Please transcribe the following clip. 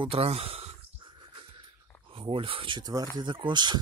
Утро. Гольф четвертий також.